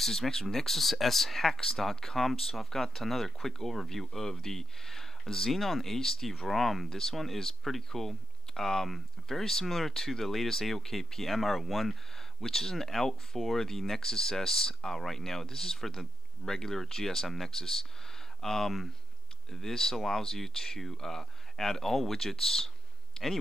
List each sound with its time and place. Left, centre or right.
0.0 s speech: centre
6.4 s speech: centre
6.9 s speech: centre
12.2 s speech: centre